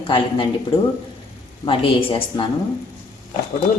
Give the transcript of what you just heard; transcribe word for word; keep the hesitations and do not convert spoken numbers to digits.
కాలిందండి. ఇప్పుడు మళ్ళీ వేసేస్తున్నాను. అప్పుడు.